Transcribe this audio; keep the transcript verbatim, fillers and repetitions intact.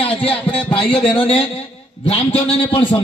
આજે આપણે ભાઈઓ બહેનોને, ગ્રામજનોને પણ.